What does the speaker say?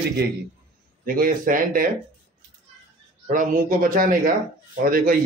दिखेगी। देखो ये सेंट है, थोड़ा मुंह को बचाने का। और देखो।